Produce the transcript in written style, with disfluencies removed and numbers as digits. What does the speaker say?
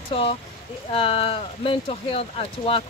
Mental health at work.